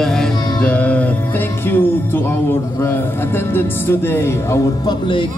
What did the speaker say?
And thank you to our attendants today, our public.